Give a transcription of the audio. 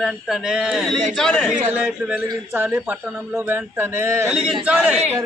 వెంటనే వీధి లైట్లు వెలిగించాలి పట్టణంలో వెంటనే. వెలిగించాలి.